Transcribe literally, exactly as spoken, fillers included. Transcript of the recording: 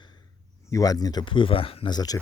I ładnie to pływa na zaczepie.